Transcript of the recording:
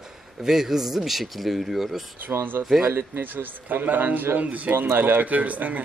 Ve hızlı bir şekilde ürüyoruz. Şu an zaten halletmeye çalıştıkları Tam ben bence onu diyecektim. onunla alakalı. Komplo teorisine mi?